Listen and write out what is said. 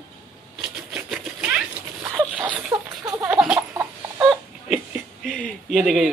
ये देखो।